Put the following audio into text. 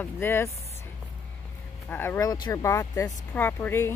This a realtor bought this property.